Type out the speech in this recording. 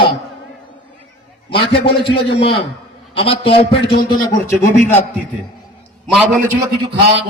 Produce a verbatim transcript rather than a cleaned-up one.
মাকে বলেছিল যে মা, আমার তলপেট যন্ত্রণা করছে গভীর রাত্রিতে। মা বলেছিল কিছু খাওয়া।